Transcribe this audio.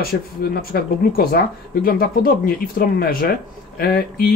się na przykład, bo glukoza wygląda podobnie i w Trommerze, i